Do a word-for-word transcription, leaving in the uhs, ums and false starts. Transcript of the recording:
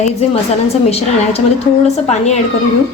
हे जे मसाल्यांचं मिश्रण आहे, ह्याच्यामध्ये थोडंसं पाणी ॲड करून घेऊ.